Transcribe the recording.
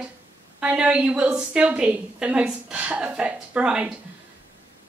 I know you will still be the most perfect bride.